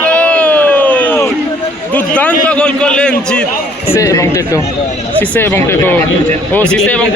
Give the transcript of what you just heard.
দুর্দান্ত গোল করলেন জিৎ। সে এবং টেকো, সিসে এবং টেকো, ও সিসে এবং।